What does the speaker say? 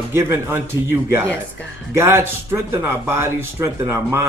Given unto you, God. Yes, God. God, strengthen our bodies, strengthen our minds.